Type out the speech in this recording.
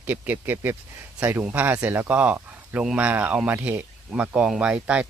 เก็บเก็บเก็บเก็บใส่ถุงผ้าเสร็จแล้วก็ลงมาเอามาเทมากองไว้ใต้